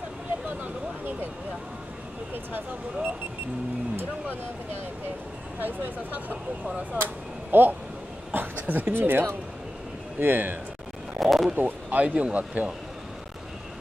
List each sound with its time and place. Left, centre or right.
2.3 s speech: right
5.6 s speech: right
7.5 s speech: right
11.1 s a sound: centre
11.5 s speech: right